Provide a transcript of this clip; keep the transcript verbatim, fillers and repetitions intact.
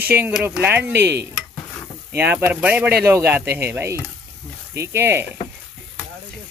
Fishing group लांडी, यहाँ पर बड़े बड़े लोग आते हैं भाई, ठीक है।